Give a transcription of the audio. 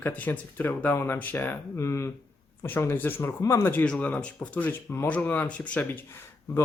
Tysięcy, które udało nam się osiągnąć w zeszłym roku. Mam nadzieję, że uda nam się powtórzyć, może uda nam się przebić, bo